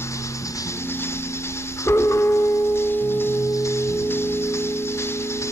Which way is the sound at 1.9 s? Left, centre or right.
Left.